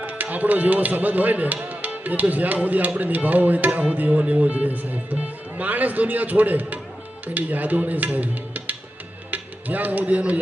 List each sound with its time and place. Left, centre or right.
0.0 s speech: right